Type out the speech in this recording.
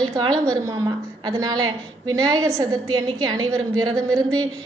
காலம் வருமாமா. அதனால விநாயகர் சதுர்த்தி அன்னைக்கு அனைவரும் விரதம் இருந்து.